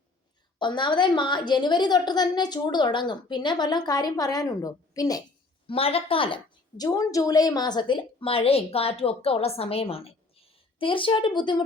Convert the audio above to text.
ഒന്നാമതേ ജനുവരി തൊട്ട് തന്നെ ചൂട് തുടങ്ങും. പിന്നെ വല്ല കാര്യം പറയാനുണ്ടോ? പിന്നെ മഴക്കാലം ജൂൺ ജൂലൈ മാസത്തിൽ മഴയും കാറ്റും ഒക്കെ ഉള്ള സമയമാണ്. തീർച്ചയായിട്ടും ബുദ്ധിമുട്ട്.